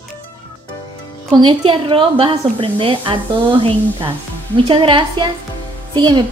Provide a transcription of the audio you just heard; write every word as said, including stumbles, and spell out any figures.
Con este arroz vas a sorprender a todos en casa. Muchas gracias. Sígueme.